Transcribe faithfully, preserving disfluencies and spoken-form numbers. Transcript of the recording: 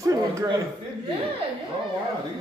Oh, you got a Fitbit. Yeah, yeah. Oh wow.